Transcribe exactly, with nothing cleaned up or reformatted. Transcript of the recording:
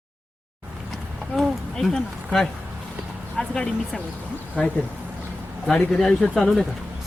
हो, ऐका ना. काय? आज गाडी मी चालवते. काय तरी गाडी कधी आयुष्यात चालवले का?